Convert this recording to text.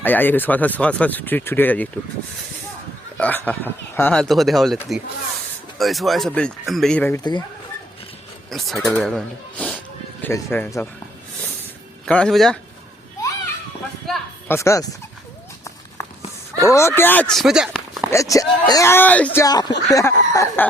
I একটু সবা সবা সবা ছুটি হয়ে যাচ্ছে একটু। হ্যাঁ, তোকে দেখা বলে দিকে ওই সবাই সব বেরিয়ে ব্যাগ থেকে সাইকেল খেলছে সব। কেমন আছে পূজা? First class. ও ক্যাচ পূজা, আচ্ছা।